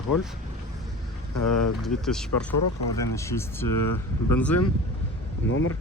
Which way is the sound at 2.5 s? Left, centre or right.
Left.